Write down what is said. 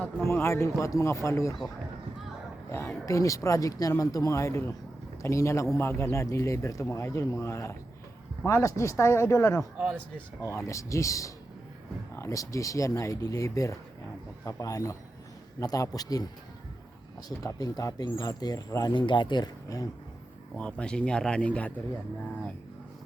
At ng mga idol ko at mga follower ko. Yan, finish project na naman to mga idol. Kanina lang umaga na deliver to mga idol, mga alas 10 tayo, idol, ano? Oh, alas 10. Oh, alas 10. Alas 10 yan na i-deliver. Yan, pagpapaano. Natapos din. Kasi kaping-kaping gutter, running gutter. Yan. Kung mapapansin niya, running gutter yan. Yan.